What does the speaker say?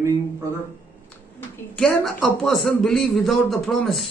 Brother? Can a person believe without the promise?